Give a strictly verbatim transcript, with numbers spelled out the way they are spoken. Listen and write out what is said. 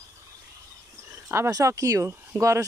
अब सकियो गरो।